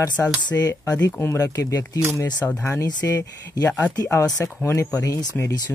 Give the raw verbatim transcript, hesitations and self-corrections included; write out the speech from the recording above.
साल से अधिक उम्र के व्यक्तियों में सावधानी से या अति आवश्यक होने पर ही इस मेडिसिन।